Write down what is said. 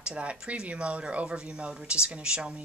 To that preview mode or overview mode, which is going to show me